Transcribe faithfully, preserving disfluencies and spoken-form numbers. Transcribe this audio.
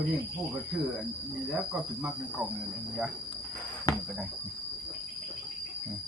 นี่ผู้ก็ชื่ออันนี้แล้วก็สิมักในกล่องนี่เลยยะนี่ก็ได้